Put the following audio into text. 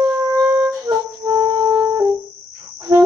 (no speech)